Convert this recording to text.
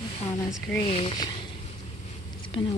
Fauna's grave. It's been a